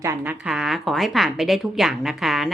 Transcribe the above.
จันทร์นะคะ ขอให้ผ่านไปได้ทุกอย่างนะคะ